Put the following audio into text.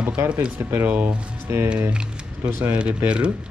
Avocado, pero este cosa de Perú.